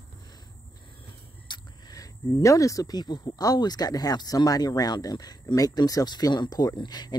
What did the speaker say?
Notice the people who always got to have somebody around them to make themselves feel important. And